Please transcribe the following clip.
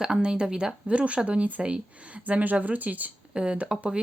Anny i Dawida, wyrusza do Nicei. Zamierza wrócić do opowieści.